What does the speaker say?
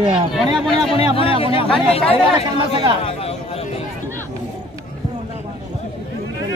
ବଢ଼ିଆ, ବଢ଼ିଆ, ବଢ଼ିଆ, ବଢ଼ିଆ, ବଢ଼ିଆ, ବଢ଼ିଆ।